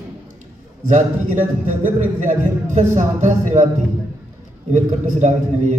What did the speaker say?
ዛቲ ዕለት እንተ ገብረ እግዚአብሔር ንትፈሣሕ ወንትሐሠይ ባቲ ይብል ቅዱስ ዳዊት ነቢየ።